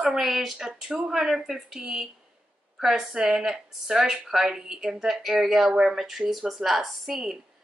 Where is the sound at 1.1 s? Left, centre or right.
Centre.